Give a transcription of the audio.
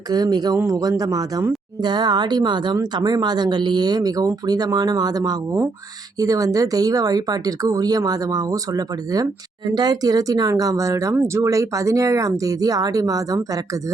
மிகவும் உகந்த மாதம். இந்த ஆடி மாதம் தமிழ் மாதங்கள்லேயே மிகவும் புனிதமான மாதமாகவும் இது தெய்வ வழிபாட்டிற்கு உரிய மாதமாகவும் சொல்லப்படுது. 2024ஆம் வருடம் ஜூலை 17ஆம் தேதி ஆடி மாதம் பிறக்குது.